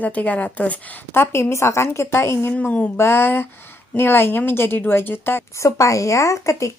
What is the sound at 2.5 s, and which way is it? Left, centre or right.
Speech, left.